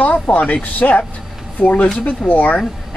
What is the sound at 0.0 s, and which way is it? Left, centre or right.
Speech, left.